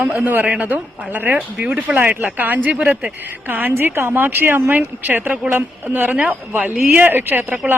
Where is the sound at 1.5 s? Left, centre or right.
Centre.